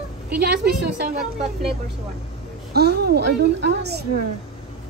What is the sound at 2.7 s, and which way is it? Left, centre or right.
A woman's voice, right.